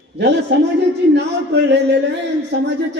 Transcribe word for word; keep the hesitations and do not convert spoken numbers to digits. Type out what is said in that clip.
ज्याला समाजाची नाव कळलेलं आहे आणि समाजाच्या.